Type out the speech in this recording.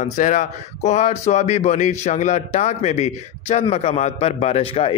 Mansehra, Kohat, Swabi, बोनीर, Shangla, tank में भी चंद मकामात पर बारिश का।